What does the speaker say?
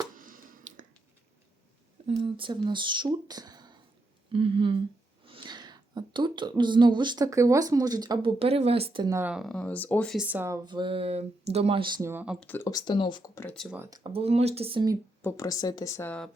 Це в нас should. Угу. А тут, знову ж таки, вас можуть або перевести з офіса в домашню обстановку працювати, або ви можете самі попроситися.